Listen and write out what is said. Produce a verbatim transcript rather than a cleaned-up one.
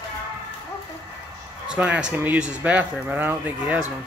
I was gonna ask him to use his bathroom, but I don't think he has one.